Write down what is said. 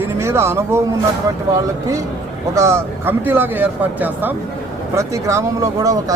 దీని మీద అనుభవం ఉన్నటువంటి వాళ్ళకి ఒక కమిటీలాగా ఏర్పాటు చేస్తాం. ప్రతి గ్రామంలో కూడా ఒక